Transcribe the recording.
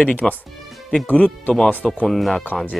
でいきます。で、ぐるっと回すとこんな感じ。